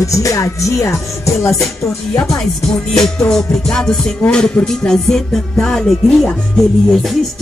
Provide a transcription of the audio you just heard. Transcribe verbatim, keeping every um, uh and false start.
Dia a dia, pela sintonia mais bonita. Obrigado, Senhor, por me trazer tanta alegria. Ele existe.